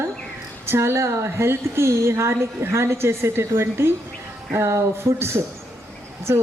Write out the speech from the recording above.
చాలా హెల్త్కి హాని చేసేటటువంటి ఫుడ్స్. సో.